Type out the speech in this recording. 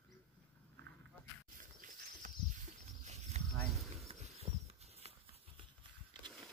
Hai.